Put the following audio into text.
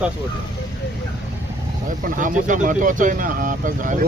साहेब, पण हा मुद्दा महत्वाचा आहे ना, हा आता झाले.